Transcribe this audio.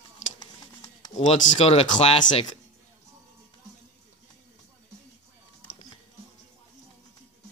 Let's just go to the classic.